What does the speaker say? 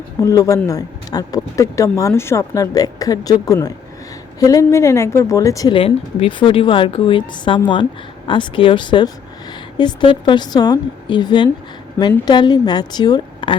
মূল্যবান নয়, আর প্রত্যেকটা মানুষও আপনার ব্যাখ্যার যোগ্য নয়। হেলেন মিরেন একবার বলেছিলেন, "Before you argue with someone, ask yourself, is that person even mentally mature?"